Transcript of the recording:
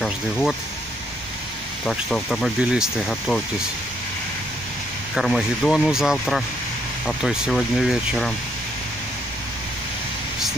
Каждый год. Так что, автомобилисты, готовьтесь к Армагеддону завтра, а то и сегодня вечером.